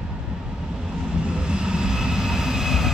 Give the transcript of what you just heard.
(no speech)